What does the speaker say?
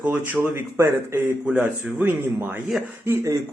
Коли чоловік перед еякуляцією винімає і